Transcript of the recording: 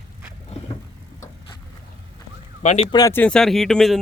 బండి ఇప్పుడే వచ్చింది సార్, హీట్ మీద ఉంది.